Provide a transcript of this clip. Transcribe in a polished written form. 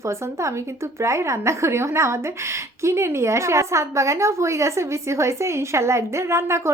পছন্দ, আমি কিন্তু প্রায় রান্না করি, মানে আমাদের কিনে নিয়ে আসি। আর ছাদ বাগানেও পুঁই গাছে বিচি হয়েছে, ইনশাল্লাহ একদিন রান্না।